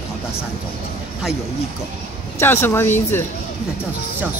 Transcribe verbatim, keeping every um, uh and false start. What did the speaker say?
跑到山中去。还有一个叫什么名字？那个叫叫。